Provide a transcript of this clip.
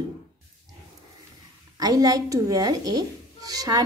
I like to wear a sari.